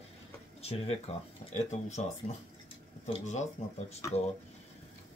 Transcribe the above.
Червяка. Это ужасно. Это ужасно, так что.